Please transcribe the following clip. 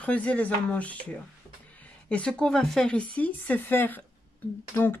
Creuser les emmanchures. Et ce qu'on va faire ici, c'est faire donc